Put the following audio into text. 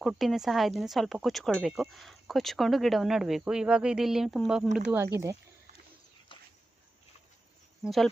ಕುಟ್ಟಿನ ಸಹಾಯದಿಂದ ಸ್ವಲ್ಪ ಕೊಚ್ಕೊಳ್ಬೇಕು. ಕೊಚ್ಕೊಂಡು ಗಿಡವನ್ನು ನೆಡಬೇಕು. ಇವಾಗ ಇದಿಲ್ಲಿ ತುಂಬ ಮೃದುವಾಗಿದೆ. ಸ್ವಲ್ಪ.